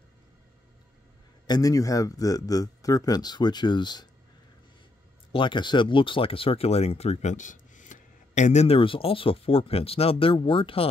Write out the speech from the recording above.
And then you have the threepence, which is, like I said, looks like a circulating threepence. And then there was also a fourpence. Now, there were